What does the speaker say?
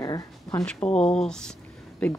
Punch bowls, big